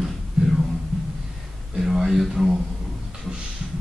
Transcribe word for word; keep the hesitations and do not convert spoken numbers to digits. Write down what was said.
Pero, pero hay otro, otros.